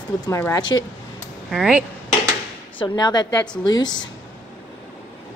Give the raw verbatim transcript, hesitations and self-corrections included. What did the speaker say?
With my ratchet. All right. So now that that's loose,